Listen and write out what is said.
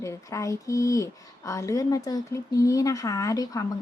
หรือใครที่เลื่อนมาเจอคลิปนี้นะคะ ด้วยความบัง